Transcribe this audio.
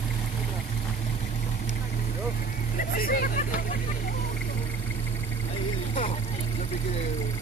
Yo piqué.